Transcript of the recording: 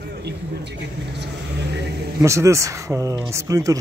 Mercedes Sprinter.